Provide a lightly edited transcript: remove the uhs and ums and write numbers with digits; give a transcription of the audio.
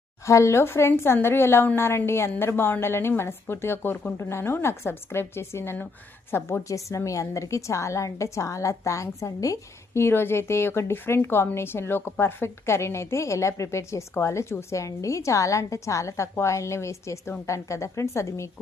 Hello friends, అందరూ ఎలా ఉన్నారండి? అందరూ బాగుండాలని మనస్ఫూర్తిగా కోరుకుంటున్నాను. నాకు సబ్స్క్రైబ్ చేసి నన్ను సపోర్ట్ చేస్తున్న మీ అందరికీ చాలా అంటే చాలా thanks అండి. ఈరోజైతే ఒక డిఫరెంట్ కాంబినేషన్లో ఒక పర్ఫెక్ట్ కర్రీని అయితే ఎలా ప్రిపేర్ చేసుకోవాలో చూసేయండి. చాలా అంటే చాలా తక్కువ ఆయిల్ని వేస్ట్ చేస్తూ ఉంటాను కదా ఫ్రెండ్స్, అది మీకు.